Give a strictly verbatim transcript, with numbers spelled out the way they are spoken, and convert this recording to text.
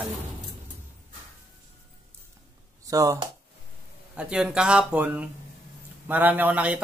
So, at yun kahapon, marami ako nakita.